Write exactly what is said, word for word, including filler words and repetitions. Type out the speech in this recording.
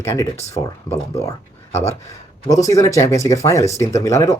Candidates for Ballon d'Or. আবার গত সিজনের চ্যাম্পিয়ন্স লিগের ফাইনালিস্ট ইন্টার মিলানেরও।